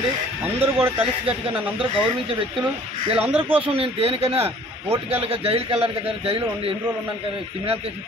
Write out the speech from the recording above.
అందరూ కూడా కలిసికట్టుగా నన్ను అందరూ గౌరవించే వ్యక్తులు. వీళ్ళందరి కోసం నేను దేనికైనా కోర్టుకు వెళ్ళక, జైలుకి వెళ్ళాను కదా, జైలు ఉండి ఎన్ని రోజులు ఉన్నాను కదా, క్రిమినల్ కేసులు.